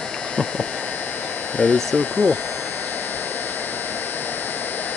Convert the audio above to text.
That is so cool.